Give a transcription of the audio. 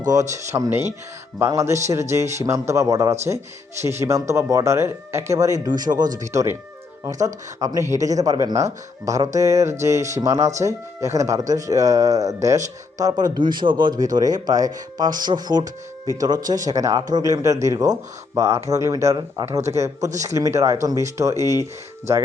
গজ সামনেই বাংলাদেশের যে সীমান্ত বা বর্ডার আছে, সেই সীমান্ত বা বর্ডারের একেবারেই 200 গজ ভিতরে, অর্থাৎ আপনি হেঁটে যেতে পারবেন না। ভারতের যে সীমানা আছে, এখানে ভারতের দেশ, তারপরে 200 গজ ভিতরে প্রায় 500 ফুট ভিতর হচ্ছে, সেখানে 18 কিলোমিটার দীর্ঘ বা 18 কিলোমিটার, 18 থেকে 25 কিলোমিটার আয়তন বিশিষ্ট এই জায়গা।